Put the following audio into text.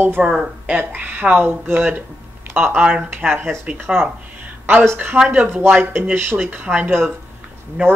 Over at how good Ironcat has become. I was kind of like initially kind of nervous.